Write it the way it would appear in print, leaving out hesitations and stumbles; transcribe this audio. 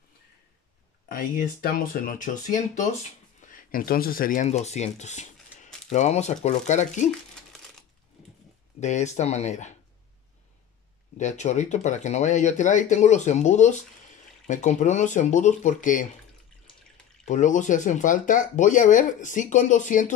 Ahí estamos en 800. Entonces serían 200. Lo vamos a colocar aquí de esta manera, de a chorrito, para que no vaya yo a tirar. Ahí tengo los embudos. Me compré unos embudos porque pues luego se hacen falta. Voy a ver si con 200.